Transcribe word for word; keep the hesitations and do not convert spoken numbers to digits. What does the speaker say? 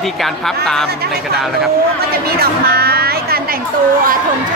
ที่การพับตามในกระดานแล้วครับ ก็จะมีดอกไม้การแต่งตัวธง